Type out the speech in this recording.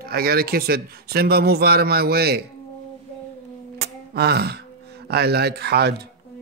I gotta kiss it. Simba, move out of my way. Ah, I like hard.